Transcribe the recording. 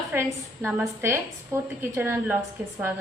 Friends, ನಮಸ್ತೆ. ಸ್ಫೂರ್ತಿ kitchen and ವ್ಲಾಗ್ಸ್ಗೆ ಸ್ವಾಗತ.